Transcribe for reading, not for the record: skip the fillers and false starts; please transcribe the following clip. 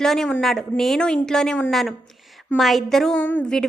ఇంట్లోనే ఉన్నాడు, నేను ఇంట్లోనే ఉన్నాను. మా ఇద్దరూ విడి.